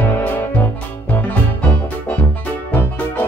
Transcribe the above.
(no speech)